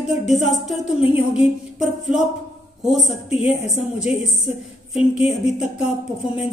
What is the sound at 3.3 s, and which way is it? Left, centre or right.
Speech, left.